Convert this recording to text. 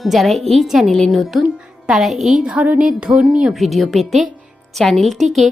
যারা এই চ্যানেলে নতুন তারা এই ধরনের ধর্মীয় ভিডিও পেতে চ্যানেলটিকে